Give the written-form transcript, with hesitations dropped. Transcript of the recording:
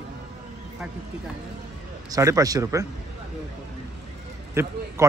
550 का है. 550 रुपये. हे.